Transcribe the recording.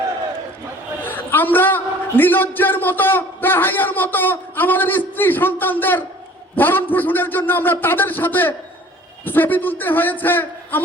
আমরা নির্লজ্জের মতো, বেহাইয়ের মতো আমাদের স্ত্রী সন্তানদের ভরণ পোষণের জন্য আমরা তাদের সাথে ছবি তুলতে হয়েছে।